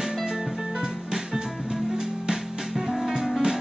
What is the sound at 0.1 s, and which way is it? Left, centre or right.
Music, centre.